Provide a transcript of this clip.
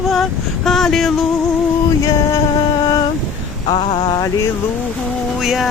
Алілуя, Алілуя.